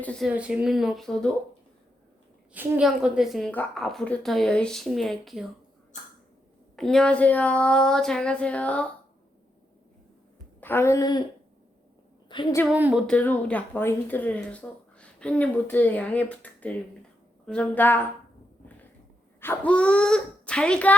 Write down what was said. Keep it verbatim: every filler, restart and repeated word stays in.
해주세요. 재미는 없어도 신기한 콘텐츠니까 앞으로 더 열심히 할게요. 안녕하세요. 잘 가세요. 다음에는 편집은 못해도 우리 아빠가 힘들어해서 편집 못해도 양해 부탁드립니다. 감사합니다. 하부 잘 가.